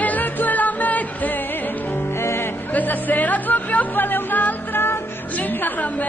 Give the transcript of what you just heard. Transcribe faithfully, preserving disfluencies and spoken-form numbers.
Le tue lamette, eh, questa sera tua pioppa è un'altra, le caramelle.